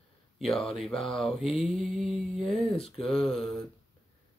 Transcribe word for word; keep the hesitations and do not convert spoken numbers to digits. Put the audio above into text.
Yadi vow he is good.